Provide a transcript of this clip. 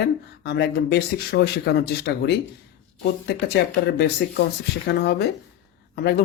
আমরা একদম বেসিক সহ শেখানোর চেষ্টা করি। প্রত্যেকটা চ্যাপ্টারের বেসিক কনসেপ্ট শেখানো হবে। আমরা একদম।